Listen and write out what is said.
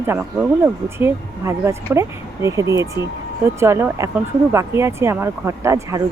জামাকাপড়গুলো গুছিয়ে ভাঁজ ভাঁজ করে রেখে দিয়েছি। তো চলো, এখন শুধু বাকি আছে আমার ঘরটা ঝাড়ু।